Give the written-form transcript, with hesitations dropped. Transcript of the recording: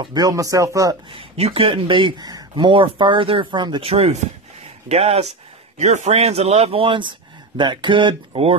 Build myself up. You couldn't be more further from the truth. Guys, your friends and loved ones that could or